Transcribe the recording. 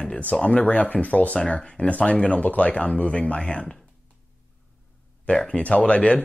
So I'm going to bring up Control Center, and it's not even going to look like I'm moving my hand. There, can you tell what I did?